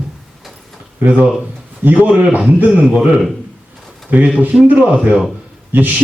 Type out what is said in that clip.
그래서 이거를 만드는 거를 되게 또 힘들어 하세요. 이게.